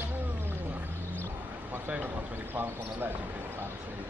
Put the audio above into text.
My favourite one's when you climb up on the ledge and do the fancy.